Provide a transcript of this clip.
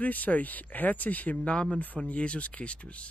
Grüße euch herzlich im Namen von Jesus Christus.